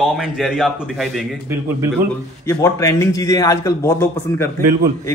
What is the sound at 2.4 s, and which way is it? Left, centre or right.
A man's voice, centre.